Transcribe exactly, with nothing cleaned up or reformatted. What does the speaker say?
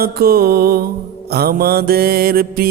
কো আমাদের।